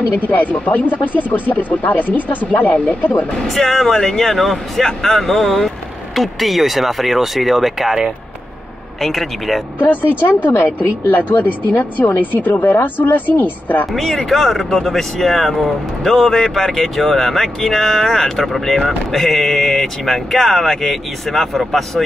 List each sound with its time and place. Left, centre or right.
0.3 s speech: left
3.4 s speech: centre
9.0 s speech: centre
9.8 s speech: left
10.2 s speech: left
13.9 s speech: centre